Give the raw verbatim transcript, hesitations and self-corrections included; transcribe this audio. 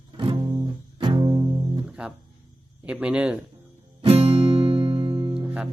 นะครับ F minor นะครับ